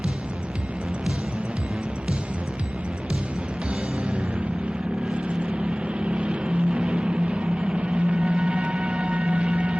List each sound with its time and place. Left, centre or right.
5.1 s vehicle: right
6.0 s music: right